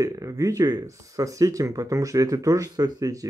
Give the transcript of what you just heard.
Видео соцсетям, потому что это тоже соцсети.